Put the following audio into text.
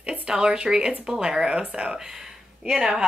It's Dollar Tree, it's Bolero, so you know how